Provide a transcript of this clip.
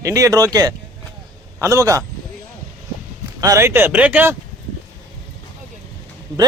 Indicator okay. அந்த பக்கம். Right, brake.